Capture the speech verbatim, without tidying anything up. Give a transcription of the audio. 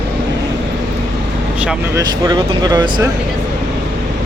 সামনে বেশ পরিবর্তন করা হয়েছে।